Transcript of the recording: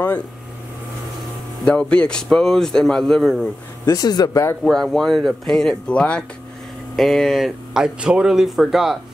That will be exposed in my living room. This is the back where I wanted to paint it black, and I totally forgot.